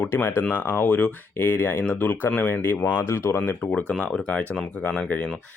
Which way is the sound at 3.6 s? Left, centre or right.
Centre.